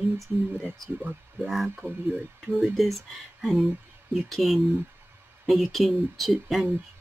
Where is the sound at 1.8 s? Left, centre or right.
Right.